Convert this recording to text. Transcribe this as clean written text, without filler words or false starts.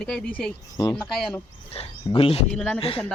తీసేయి చిన్నకాయను. గుల్లి. తినడానికే.